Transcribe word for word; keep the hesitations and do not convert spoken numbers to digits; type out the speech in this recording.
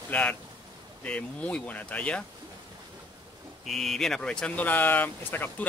Ejemplar de muy buena talla. Y bien, aprovechando la, esta captura.